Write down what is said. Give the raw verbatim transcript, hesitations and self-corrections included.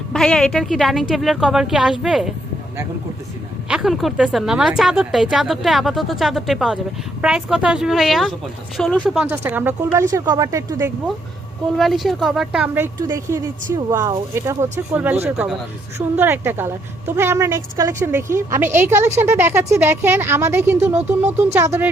ভাইয়া, এটার কি ডাইনিং টেবিলের কভার কি আসবে? এখন করতেছি না। এখন করতেছেন না, মানে চাদরটাই চাদরটাই আপাতত চাদরটাই পাওয়া যাবে। প্রাইস কত আসবে ভাইয়া? ষোলোশো পঞ্চাশ টাকা। আমরা কোলবালিশের কভারটা একটু দেখবো। কোলবালিশের কভারটা আমরা একটু দেখিয়ে দিচ্ছি। ওয়াও, এটা হচ্ছে কোলবালিশের কভার, সুন্দর একটা কালার। তো ভাই, আমরা নেক্সট কালেকশন দেখি। আমি এই কালেকশনটা দেখাচ্ছি, দেখেন আমাদের কিন্তু নতুন নতুন চাদরের।